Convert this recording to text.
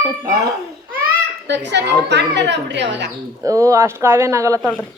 ತಕ್ಷಣ ಪಾರ್ಟ್ನರ್ ಆಗ್ಬಿಡ್ರಿ ಅವಾಗ. ಓ, ಅಷ್ಟು ಕಾವೇನಾಗಲ್ಲ ತಳ್ರಿ.